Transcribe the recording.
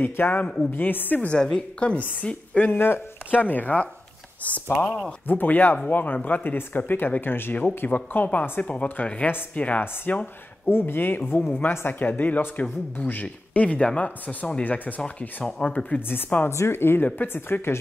Steadicam ou bien si vous avez, comme ici, une caméra sport, vous pourriez avoir un bras télescopique avec un gyro qui va compenser pour votre respiration ou bien vos mouvements saccadés lorsque vous bougez. Évidemment, ce sont des accessoires qui sont un peu plus dispendieux et le petit truc que je